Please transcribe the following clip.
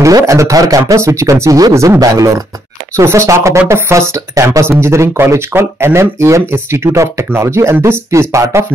Bangalore, and the third campus, which you can see here, is in Bangalore. So first talk about the first campus engineering college called NMAM Institute of Technology, and this is part of